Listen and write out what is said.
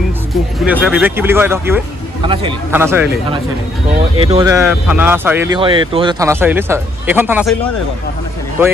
Scoop বুলি আছে। বিবেক, কি বুলি কয় এইটো? কি হয়? থানা চাৰিআলি। থানা চাৰিআলি। তো এইটো হৈছে থানা চাৰিআলি হয়, এইটো হৈছে থানা চাৰিআলি। এইখন থানা চাৰিআলি নহয় জানো এইখন? তো।